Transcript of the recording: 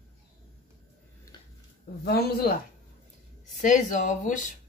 Vamos lá. 6 ovos.